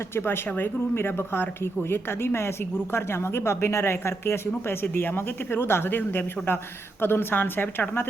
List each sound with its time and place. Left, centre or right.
0.2 s speech: left